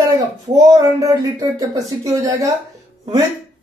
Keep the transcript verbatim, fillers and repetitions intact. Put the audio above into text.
रहेगा, four hundred litre capacity हो जाएगा विद।